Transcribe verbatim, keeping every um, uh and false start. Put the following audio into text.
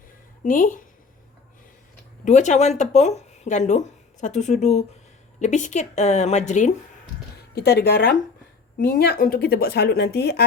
Ni dua cawan tepung gandum, satu sudu lebih sikit uh, margarin. Kita ada garam, minyak untuk kita buat salut nanti.